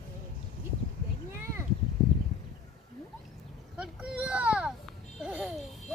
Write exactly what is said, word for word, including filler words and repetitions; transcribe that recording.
Ít đấy nha. Con cua.